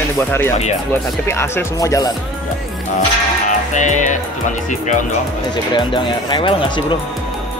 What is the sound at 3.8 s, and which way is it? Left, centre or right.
Speech, left.